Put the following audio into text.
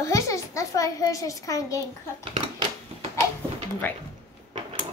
That's why hers is kind of getting crooked. Right? Right.